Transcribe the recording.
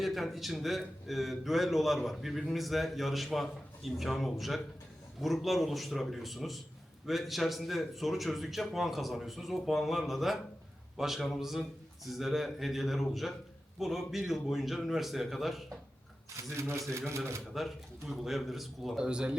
Ayrıyeten içinde düellolar var. Birbirinizle yarışma imkanı olacak. Gruplar oluşturabiliyorsunuz ve içerisinde soru çözdükçe puan kazanıyorsunuz. O puanlarla da başkanımızın sizlere hediyeleri olacak. Bunu bir yıl boyunca üniversiteye kadar, sizi üniversiteye gönderene kadar uygulayabiliriz, kullanabiliriz. Özellikle.